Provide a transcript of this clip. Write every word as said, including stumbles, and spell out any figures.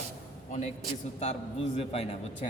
অনেক কিছু তার বুঝতে পাই না, বুঝছেন?